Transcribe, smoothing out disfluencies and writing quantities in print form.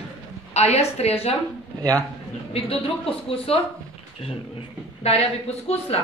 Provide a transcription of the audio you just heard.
A jaz režem? Ja. Bi kdo drug poskusil? Darja bi poskusila.